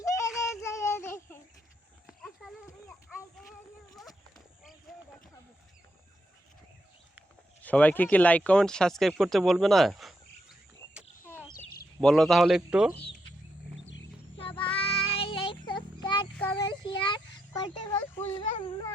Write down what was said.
দেখেন, এখন আমি আগে নেবো, তারপরে দেখাবো। সবাইকে কি like, comment, subscribe করতে বলবে না? হ্যাঁ। বলো তাহলে একটু। সবাই like, subscribe, comment, share করতে ভুলবেন না।